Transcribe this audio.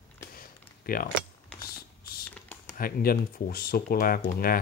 Kẹo hạnh nhân phủ sô cô la của Nga.